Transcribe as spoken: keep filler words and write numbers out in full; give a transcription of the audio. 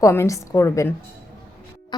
Comments করবেন।